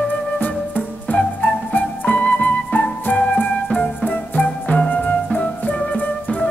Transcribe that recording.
(no speech)